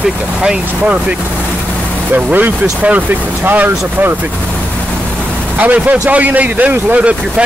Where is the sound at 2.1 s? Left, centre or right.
Right.